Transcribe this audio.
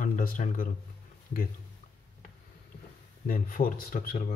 Understand करून घेतो. Then fourth structure.